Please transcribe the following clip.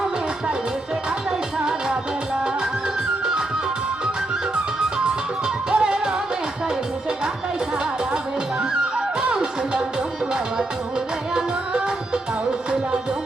রমেশাই ভেসে কাটাই সারা বেলা। ওরে রমেশাই ভেসে কাটাই সারা বেলা। গাউসুল আজম বাবা নূরে আলম, গাউসুল আজম।